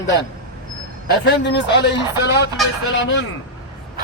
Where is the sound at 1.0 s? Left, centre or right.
Left.